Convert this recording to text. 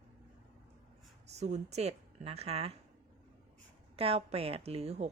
07 นะคะ 98 หรือ